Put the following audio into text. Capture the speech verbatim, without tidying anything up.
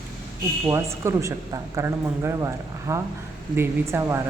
उपवास करू शकता, कारण मंगळवार हा देवीचा वार.